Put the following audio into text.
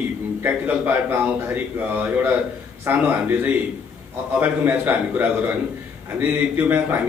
Tactical पार्टमा आउँदाखेरि एउटा सानो हामीले चाहिँ अगाडिको म्याचको हामी कुरा गरौँ भने हामीले त्यो म्याचमा हामी।